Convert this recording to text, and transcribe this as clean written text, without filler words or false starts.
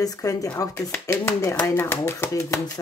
Es könnte auch das Ende einer Aufregung sein.